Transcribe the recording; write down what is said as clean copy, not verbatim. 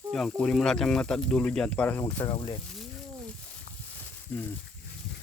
Yan, kunin mo lahat ng mga dulo dyan para sa magsaka ulit. Ayun.